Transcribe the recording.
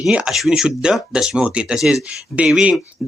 ही अश्विन शुद्ध दशमी होते. तसेच देवी.